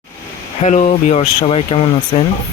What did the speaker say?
Hello viewers, সবাই কেমন আছেন?